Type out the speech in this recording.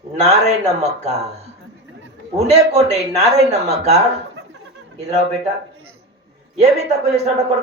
నారాయణమ్మక్క. ఉండే కొండే నారాయణమ్మక్క. ఇదిరావు బేట, ఏమి తక్కువ చేసినా?